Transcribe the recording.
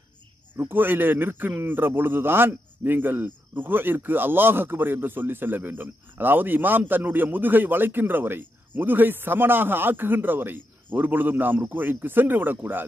ருக்கூஇலே நிற்கின்ற பொழுதுதான் நீங்கள் ருக்கூஇற்கு அல்லாஹ் அக்பர் என்று சொல்லி செல்ல வேண்டும். அதாவது இமாம் தன்னுடைய முதுகை வளைக்கின்றவரை, முதுகை சமனாக ஆக்குகின்றவரை ஒருபொழுதும் நாம் ருக்கூஇற்கு சென்று விடக்கூடாது.